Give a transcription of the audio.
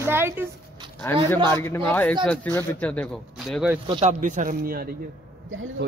MJ market में आओ, 180 में पिक्चर देखो। देखो इसको तो अब भी शर्म नहीं आ रही है।